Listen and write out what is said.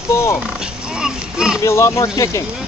Ball. There's gonna be a lot more kicking.